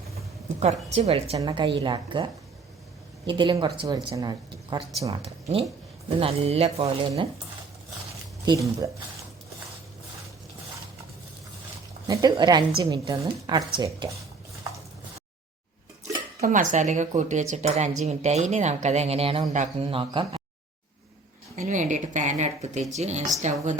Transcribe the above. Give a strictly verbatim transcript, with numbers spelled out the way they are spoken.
കുറച്ച് വെളിച്ചെണ്ണ കയ്യിലാക്കുക. ഇതിലും കുറച്ച് വെളിച്ചെണ്ണ ഒഴിക്കും, കുറച്ച് മാത്രം. ഇനി ഇത് നല്ല പോലെ ഒന്ന് തിരുമ്പുക. എന്നിട്ട് ഒരു അഞ്ച് മിനിറ്റ് ഒന്ന് അടച്ച് വെക്കാം. ഇപ്പം മസാലയൊക്കെ കൂട്ടി വെച്ചിട്ട് ഒരു അഞ്ച് മിനിറ്റായി. ഇനി നമുക്കത് എങ്ങനെയാണ് ഉണ്ടാക്കുന്നത് നോക്കാം. അതിന് വേണ്ടിയിട്ട് പാൻ അടുപ്പത്ത് വെച്ച് ഞാൻ സ്റ്റൗ ഒന്ന്